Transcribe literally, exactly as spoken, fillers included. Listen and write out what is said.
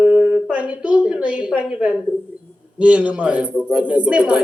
Пані Толкіної і пані Венгру? Ні, немає. Одне запитання. Немає.